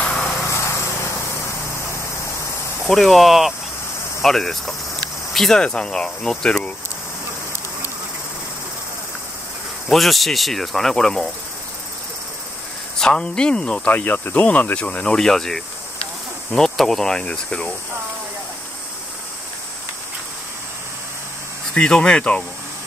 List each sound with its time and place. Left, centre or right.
0.0 s lawn mower: centre
0.4 s lawn mower: left
2.9 s speech: centre
9.8 s speech: centre
13.0 s speech: centre
15.1 s speech: centre
17.2 s speech: centre
21.7 s speech: centre